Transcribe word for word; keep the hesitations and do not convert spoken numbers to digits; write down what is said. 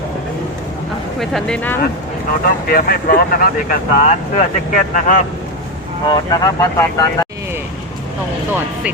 อ่ะไม่ทันได้นั่ง เราต้องเตรียมให้พร้อมนะครับ เอกสารเสื้อแจ็คเก็ตนะครับ ถอดนะครับวัดความดัน นี่ตรงตรวจสิทธิ์.